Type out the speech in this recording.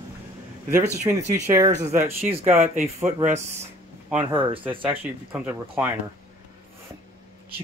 The difference between the two chairs is that she's got a footrest on hers that's actually becomes a recliner. She